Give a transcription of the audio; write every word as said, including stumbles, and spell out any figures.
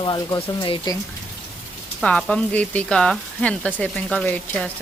వాళ్ళ కోసం వెయిటింగ్. పాపం గీతిక ఎంతసేపు ఇంకా వెయిట్ చేస్తారు.